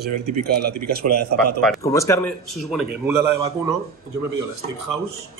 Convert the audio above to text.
Se ve la típica suela de zapato. Como es carne, se supone que emula la de vacuno, yo me he pedido la Steakhouse.